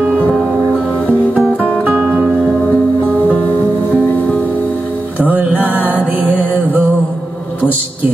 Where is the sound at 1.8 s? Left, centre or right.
Right.